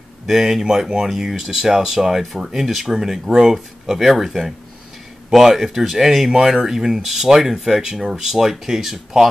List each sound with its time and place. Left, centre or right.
0.3 s speech: centre